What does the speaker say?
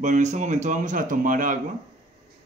Bueno, en este momento vamos a tomar agua.